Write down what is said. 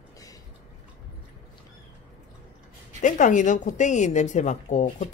땡깡이는 콧땡이 냄새 맡고.